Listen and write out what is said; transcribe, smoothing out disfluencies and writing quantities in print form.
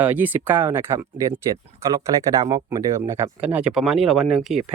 29นะครับเดือน 7กรกฎาคมเหมือนเดิมนะครับก็น่าจะประมาณนี้แหละวันหนึ่งที่